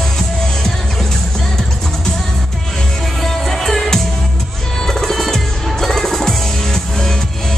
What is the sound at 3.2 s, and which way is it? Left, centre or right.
Music, centre.